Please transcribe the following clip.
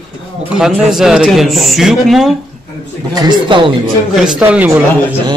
Bu qanday zahar ekan? Suyuqmi? Bu kristalniy bo'ladi. Kristalniy bo'ladi.